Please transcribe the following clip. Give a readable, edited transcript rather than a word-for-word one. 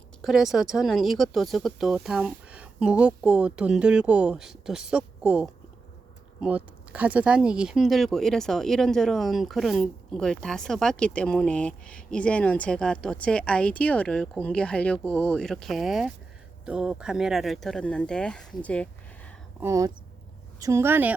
그래서 저는 이것도 저것도 다 무겁고 돈 들고 또 썩고 뭐 가져다니기 힘들고 이래서 이런저런 그런 걸 다 써봤기 때문에 이제는 제가 또 제 아이디어를 공개하려고 이렇게 또 카메라를 들었는데, 이제 중간에.